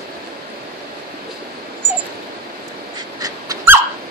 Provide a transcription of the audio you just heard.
(no speech)